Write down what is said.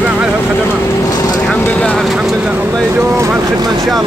على هالخدمات. الحمد لله الحمد لله، الله يدوم هالخدمة إن شاء الله.